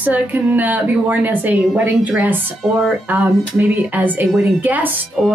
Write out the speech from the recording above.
Can be worn as a wedding dress or maybe as a wedding guest or